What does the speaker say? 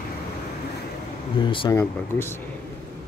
Ini sangat bagus.